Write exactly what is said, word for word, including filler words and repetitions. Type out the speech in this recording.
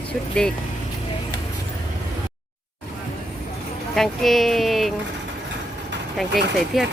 ชุดเด็ก กางเกง กางเกงใส่เที่ยว.